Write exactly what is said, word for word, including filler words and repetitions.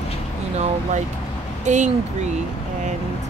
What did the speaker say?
you know, like angry and.